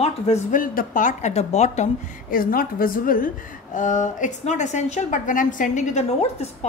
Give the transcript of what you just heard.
Not visible, the part at the bottom is not visible. It's not essential, but when I'm sending you the notes, this